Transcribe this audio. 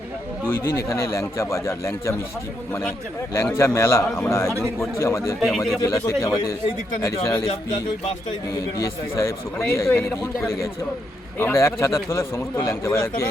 2 দিন এখানে ল্যাংচা বাজার, ল্যাংচা মিষ্টি মানে ল্যাংচা মেলা আমরা আয়োজন করছি। আমাদের জেলা থেকে আমাদের additional SP, DSP সাহেব সকলেই এখানে ভিজিট করে গেছে। আমরা এক ছাতার তলায় সমস্ত ল্যাংচা বাজারকে।